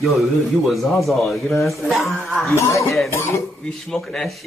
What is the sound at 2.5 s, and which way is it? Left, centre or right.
Speech, left.